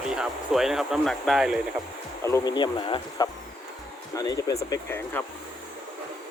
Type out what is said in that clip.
นี่ครับสวยนะครับน้ำหนักได้เลยนะครับอลูมิเนียมหนาครับ อันนี้จะเป็นสเปคแผงครับ